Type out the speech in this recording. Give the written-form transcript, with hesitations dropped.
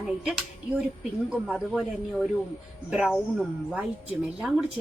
ഈ ഒരു പിങ്കും അതുപോലെ തന്നെ ഒരു ബ്രൗണും വൈറ്റും എല്ലാം കൂടി.